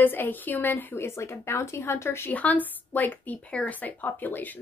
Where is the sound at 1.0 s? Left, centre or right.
Left.